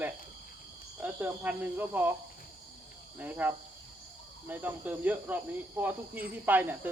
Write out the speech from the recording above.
แหละ เติม1,000ก็พอ นะครับ ไม่ต้องเติมเยอะรอบนี้ เพราะว่าทุกทีที่ไปเนี่ยเติม